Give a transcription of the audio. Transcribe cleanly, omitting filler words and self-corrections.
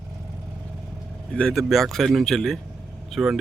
ఇదైతే back side నుంచి వెళ్ళి చూడండి.